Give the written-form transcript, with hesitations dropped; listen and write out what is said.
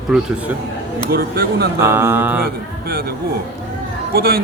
블루투스. 이거를 빼고 난 다음에 이걸 빼야 되고 꽂아.